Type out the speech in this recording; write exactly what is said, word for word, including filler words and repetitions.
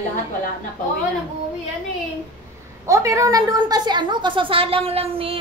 Lahat wala na, pauwi Oo, na. nag-uwi ano eh. Oh, pero nandoon pa si ano, kasasalang lang ni.